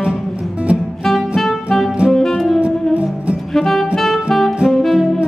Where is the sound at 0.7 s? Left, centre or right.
Right.